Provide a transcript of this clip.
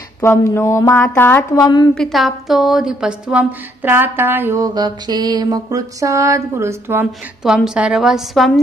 त्वं नो माता त्वं पिताप्तोऽधिपस्त्वं त्राता योगक्षेमकृत्सद्गुरुस्त्वं त्वं सर्वस्वं।